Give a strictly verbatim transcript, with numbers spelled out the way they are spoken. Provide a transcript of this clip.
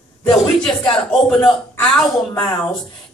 That we just gotta open up our mouths.